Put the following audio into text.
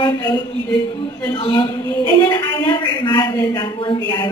I would see their groups and all. And then I never imagined that one day I